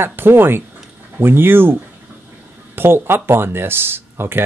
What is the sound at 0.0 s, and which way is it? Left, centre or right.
Speech, right.